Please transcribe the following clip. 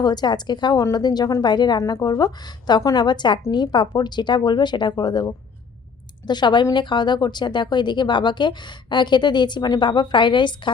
হয়েছে আজকে খাও, অন্যদিন যখন বাইরে রান্না করব তখন আবার চাটনি পাঁপড় যেটা বলবে সেটা করে দেবো। তো সবাই মিলে খাওয়া দাওয়া করছি। আর দেখো এদিকে বাবাকে খেতে দিয়েছি, মানে বাবা ফ্রাইড রাইস।